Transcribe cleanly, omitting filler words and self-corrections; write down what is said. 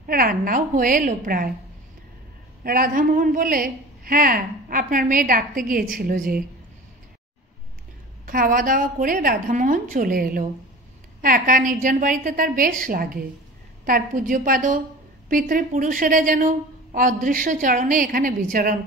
রান্নাও হয়ে এলো প্রায়। রাধামোহন বলে, হ্যাঁ, আপনার মেয়ে ডাকতে গিয়েছিল যে। খাওয়া দাওয়া করে রাধামোহন চলে এলো। একা নির্জন বাড়িতে তার বেশ লাগে। তার পূজ্যপাদ পিতৃপুরুষেরা যেন অদৃশ্য চরণে এখানে বিচরণ।